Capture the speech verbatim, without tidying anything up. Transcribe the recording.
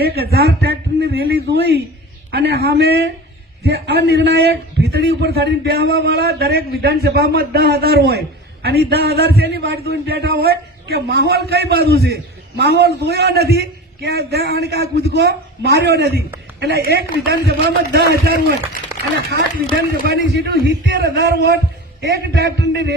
એક હજાર ટ્રેક્ટરની રેલી જોઈ અને સામે જે અનિર્ણાયક ભીતળી ઉપર ચડીને બેહવા વાળા દરેક વિધાનસભામાં દસ હજાર હોય અને દસ હજાર છે એની વાટ જોઈને બેઠા હોય કે માહોલ કઈ બાજુ છે. માહોલ જોયો નથી કે આ અણકા કૂદકો માર્યો નથી. એટલે એક વિધાનસભામાં દસ હજાર હોય અને સાત વિધાનસભાની સીટો સિત્તેર હજાર વોટ એક ટ્રેક્ટરની.